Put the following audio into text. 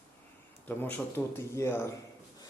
Тому що тут є.